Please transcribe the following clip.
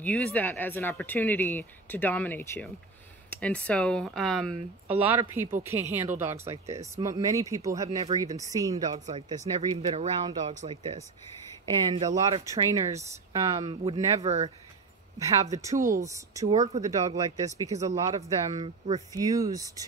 Use that as an opportunity to dominate you. And so a lot of people can't handle dogs like this. Many people have never even seen dogs like this, never even been around dogs like this. And a lot of trainers would never have the tools to work with a dog like this because a lot of them refuse.